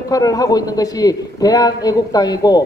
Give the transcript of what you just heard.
역할을 하고 있는 것이 대한애국당이고,